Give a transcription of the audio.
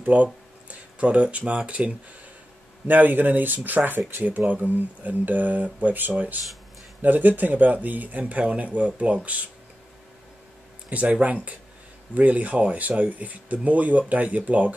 Blog, products, marketing. Now you're going to need some traffic to your blog and websites. Now the good thing about the Empower Network blogs is they rank really high. So if the more you update your blog,